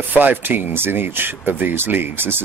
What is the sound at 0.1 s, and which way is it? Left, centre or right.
Speech, right.